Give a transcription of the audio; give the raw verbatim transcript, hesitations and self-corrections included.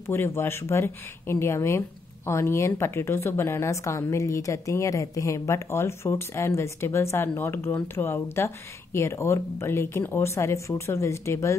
पूरे वर्ष भर इंडिया में ऑनियन, पटेटोज और बनानास काम में लिए जाते हैं या रहते हैं। But all fruits and vegetables are not grown throughout the year. और लेकिन और सारे फ्रूट्स और वेजिटेबल्स।